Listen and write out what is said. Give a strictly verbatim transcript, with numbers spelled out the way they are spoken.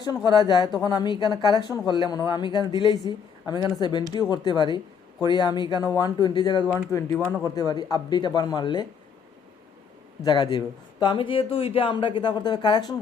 করা যায়, তখন আমি এখানে কারেকশন করলে মনে হয় আমি এখানে দিলেইছি, আমি এখানে সেভেন্টিও করতে পারি, করিয়া আমি এখানে ওয়ান টোয়েন্টি জায়গায় ওয়ান টোয়েন্টি ওয়ানও করতে পারি। আপডেট আবার মারলে জায়গা যাবে। তো আমি যেহেতু এটা আমরা কিতা করতে পারি, কারেকশন।